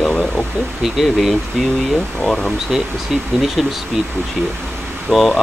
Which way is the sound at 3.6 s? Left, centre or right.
Centre.